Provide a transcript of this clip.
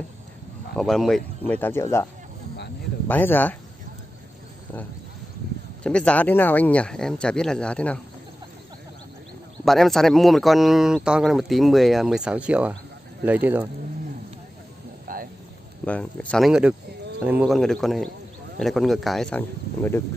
Họ bảo 18 triệu dạ. Bán hết rồi hả? À. Chẳng biết giá thế nào anh nhỉ? Em chả biết là giá thế nào. Bạn em sáng nay mua một con to con này một tí 16 triệu à? Lấy đi rồi. Vâng, sáng nay ngựa đực, sáng nay mua con ngựa đực con này. Đây là con ngựa cái sao nhỉ? Ngựa đực.